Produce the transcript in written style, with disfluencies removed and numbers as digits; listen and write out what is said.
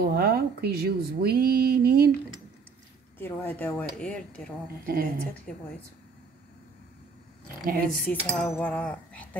وكيجيو زوينين. ديروها دوائر، ديروها مثلثات اللي بغيتو. الزيت ها هو راه.